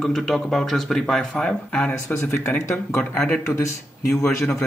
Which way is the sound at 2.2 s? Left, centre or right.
Left.